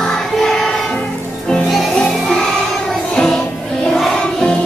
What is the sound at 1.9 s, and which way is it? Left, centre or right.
Music, centre.